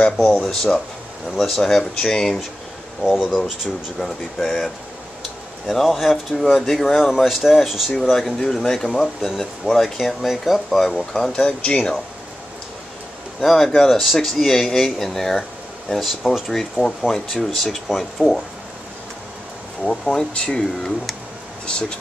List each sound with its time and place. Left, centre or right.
0.3 s speech: centre
3.1 s speech: centre
4.0 s speech: centre
5.7 s speech: centre
7.2 s speech: centre
8.0 s speech: centre
13.4 s speech: centre
19.8 s speech: centre